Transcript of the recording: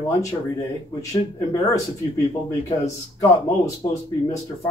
Lunch every day, which should embarrass a few people because Scott Moe is supposed to be Mr.